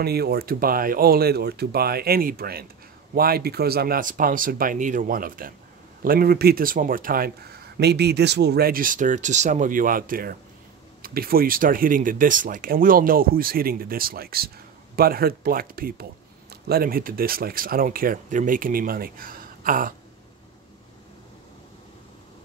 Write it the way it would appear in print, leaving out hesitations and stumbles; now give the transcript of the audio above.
Or to buy OLED or to buy any brand. Why? Because I'm not sponsored by neither one of them. Let me repeat this one more time. Maybe this will register to some of you out there before you start hitting the dislike. And we all know who's hitting the dislikes. Butthurt blocked people. Let them hit the dislikes. I don't care. They're making me money.